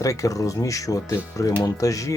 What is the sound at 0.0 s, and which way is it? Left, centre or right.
Speech, left.